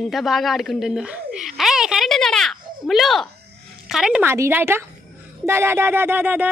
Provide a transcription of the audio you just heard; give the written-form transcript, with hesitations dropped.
ఎంత బాగా ఆడుకుంటుందో. ఏ కరెంట్ ఉందాడా ముళ్ళు? కరెంట్ మాది ఇదా ఇట్రా. దా దా దా దా దా దా.